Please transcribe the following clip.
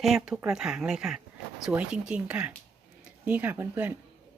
ทบทุกกระถางเลยค่ะ สวยจริงๆค่ะ นี่ค่ะเพื่อนๆ